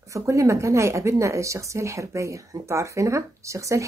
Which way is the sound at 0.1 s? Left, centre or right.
Right.